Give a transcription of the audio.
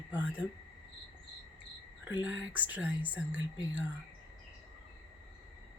പാദം റിലാക്സ്ഡായി സങ്കല്പിക്കുക.